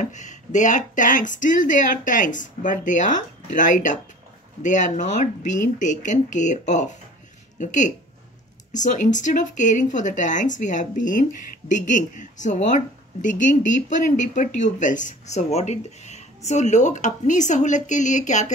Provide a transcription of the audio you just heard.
They are tanks, still they are tanks, but they are dried up. They are not being taken care of. Okay. So instead of caring for the tanks, we have been digging. So what? Digging deeper and deeper tube wells. So लोग अपनी सहूलत के लिए क्या